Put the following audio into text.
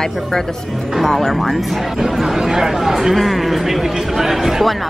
I prefer the smaller ones. Buono.